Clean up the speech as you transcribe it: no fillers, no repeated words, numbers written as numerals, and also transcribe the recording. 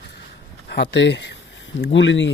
হাতে গুলি নিয়ে।